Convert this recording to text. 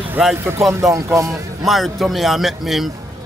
Right, to come down, come married to me and make me.